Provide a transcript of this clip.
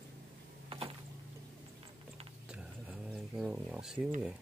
Trời ơi, cái luôn nhỏ xíu vậy.